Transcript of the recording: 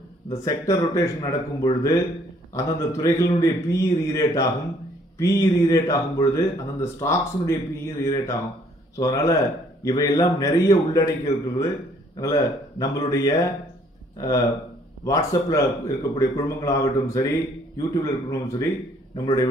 இந்த sector rotation நடக்கும் பொழுது அந்தந்த துறைகளினுடைய பிஇ ரீரேட் ஆகும். பிஇ ரீரேட் ஆகும் பொழுது அந்தந்த ஸ்டாக்ஸினுடைய பிஇ ரீரேட் ஆகும். ஸோ அதனால் இவையெல்லாம் நிறைய உள்ளடக்கி இருக்கிறது. அதனால் நம்மளுடைய வாட்ஸ்அப்பில் இருக்கக்கூடிய குழுமங்களாகட்டும் சரி, யூடியூப்பில் இருக்கிறவங்களும் சரி, நம்மளுடைய.